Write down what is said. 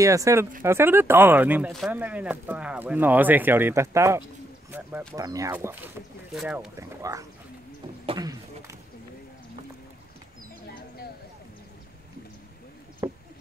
Hacer de todo. Entonces me viene entonces, bueno. No, si es que ahorita está mi agua. ¿Quiere agua? Tengo agua.